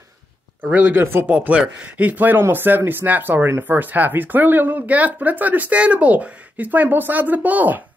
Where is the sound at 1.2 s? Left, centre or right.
Centre.